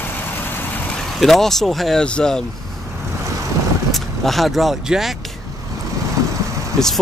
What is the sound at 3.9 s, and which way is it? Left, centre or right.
Speech, centre.